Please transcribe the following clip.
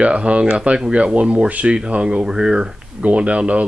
Got hung. I think we got one more sheet hung over here going down the other.